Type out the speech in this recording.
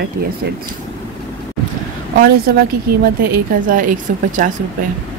Fatty acids. और इस दवा की कीमत है 1150 रुपये।